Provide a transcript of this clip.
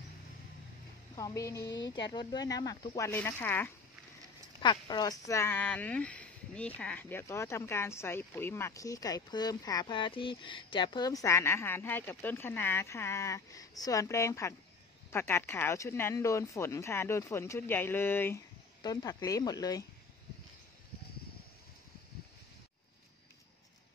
ของบีนี้จะรดด้วยน้ำหมักทุกวันเลยนะคะ ผักปลอดสาร นี่ค่ะ เดี๋ยวก็ทำการใส่ปุ๋ยหมักขี้ไก่เพิ่มค่ะ เพื่อที่จะเพิ่มสารอาหารให้กับต้นคะน้าค่ะ ส่วนแปลงผักกาดขาวชุดนั้นโดนฝนค่ะ โดนฝนชุดใหญ่เลย ต้นผักเละหมดเลย